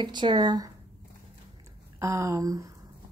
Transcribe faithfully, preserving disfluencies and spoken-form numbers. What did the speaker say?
Picture. Um,